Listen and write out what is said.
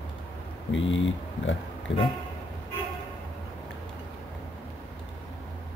وده كده.